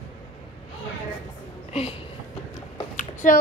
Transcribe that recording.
So.